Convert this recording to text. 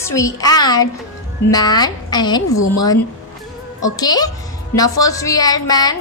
We add man and woman. Okay, now first we add man.